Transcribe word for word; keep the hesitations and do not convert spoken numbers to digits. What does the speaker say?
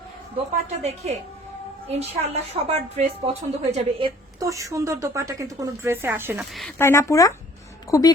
দোপাট্টা দেখে ইনশাআল্লাহ সবার ড্রেস পছন্দ হয়ে যাবে। এত সুন্দর দোপাট্টা কিন্তু কোনো ড্রেসে আসে না, তাই না পুরা? খুবই।